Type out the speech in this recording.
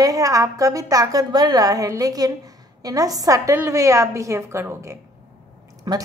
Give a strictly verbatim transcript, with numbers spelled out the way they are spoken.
है, आपका भी ताकत बढ़ रहा है, लेकिन इन अ सटल वे आप बिहेव करोगे। मतलब।